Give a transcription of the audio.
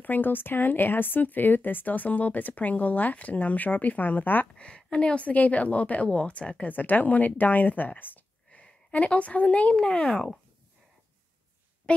Pringles can. It has some food. There's still some little bits of Pringle left, and I'm sure it'll be fine with that. And I also gave it a little bit of water because I don't want it dying of thirst. And it also has a name now.